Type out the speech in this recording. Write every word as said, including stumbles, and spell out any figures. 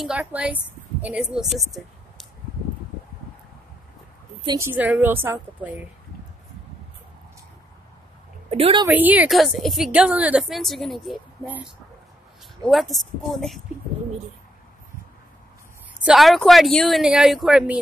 Guard plays and his little sister. You think she's a real soccer player. Do it over here, because if it goes under the fence, you're gonna get mad. And we're at the school and they have people meeting. So I record you and then I record me.